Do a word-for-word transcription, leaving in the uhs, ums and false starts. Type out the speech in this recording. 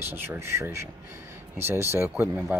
License registration. He says the equipment.